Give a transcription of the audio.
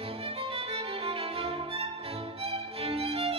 (no speech)